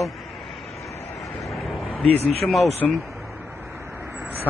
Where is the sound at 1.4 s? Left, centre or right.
Centre.